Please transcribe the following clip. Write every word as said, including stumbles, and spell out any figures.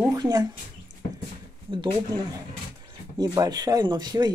Кухня. Удобно. Небольшая, но все.